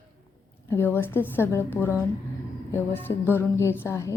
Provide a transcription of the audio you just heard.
व्यवस्थित सगळं पुरण व्यवस्थित भरून घ्यायचं आहे.